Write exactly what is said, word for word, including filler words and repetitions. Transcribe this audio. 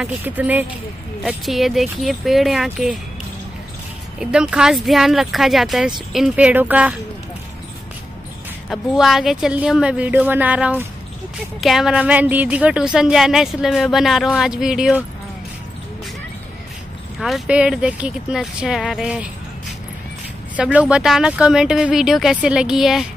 के कितने अच्छे, ये देखिए पेड़ यहाँ के, एकदम खास ध्यान रखा जाता है इन पेड़ों का। अब बुआ आगे चल रही हूँ, मैं वीडियो बना रहा हूँ। कैमरामैन दीदी को ट्यूशन जाना है इसलिए मैं बना रहा हूँ आज वीडियो। यहाँ पे पेड़ देखिए कितना अच्छा आ रहे हैं। सब लोग बताना कमेंट में वीडियो कैसे लगी है।